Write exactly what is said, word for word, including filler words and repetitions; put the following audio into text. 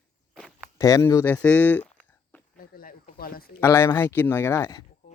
แถมอยู่แต่ซื้อ ไม่เป็นไรอุปกรณ์เราซื้อ อะไรมาให้กินหน่อยก็ได้ โอ้โห